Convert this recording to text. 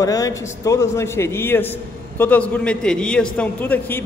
Restaurantes, todas as lancherias, todas as gourmeterias, estão tudo aqui.